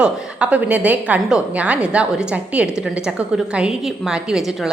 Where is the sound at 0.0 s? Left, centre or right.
Centre.